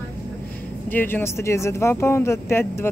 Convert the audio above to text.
9,99 за 2 паунда, 5,20.